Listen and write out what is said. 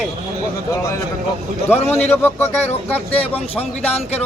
ধর্মনিরপেক্ষকে রক্ষার্থে এবং সংবিধানকে।